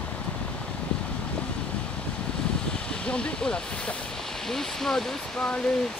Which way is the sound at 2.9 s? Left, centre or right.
Centre.